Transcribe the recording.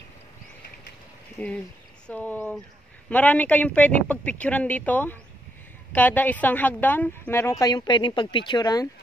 Ayan. So, marami kayong pwedeng pagpicturan dito. Kada isang hagdan, meron kayong pwedeng pagpicturan.